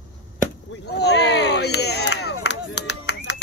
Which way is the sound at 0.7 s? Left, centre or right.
Left.